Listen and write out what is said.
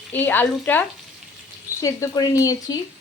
এই আলুটা সেদ্ধ করে নিয়েছি।